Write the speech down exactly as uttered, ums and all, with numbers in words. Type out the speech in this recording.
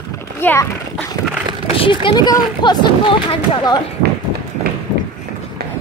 Yeah. She's gonna go and put some more hand gel on.